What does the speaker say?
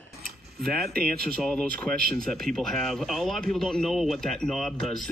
That answers all those questions that people have. A lot of people don't know what that knob does.